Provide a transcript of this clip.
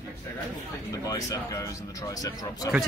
And the bicep goes and the tricep drops off.